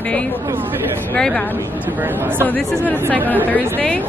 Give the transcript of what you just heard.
Very bad. So this is what it's like on a Thursday.